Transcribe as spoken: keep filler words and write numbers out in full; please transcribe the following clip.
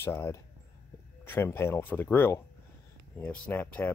Side trim panel for the grill. You have snap tab.